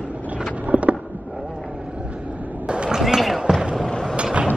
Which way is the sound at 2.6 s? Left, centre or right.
Right.